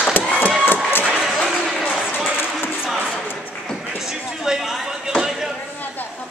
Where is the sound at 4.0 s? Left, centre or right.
Centre.